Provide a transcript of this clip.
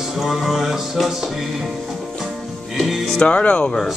Start over.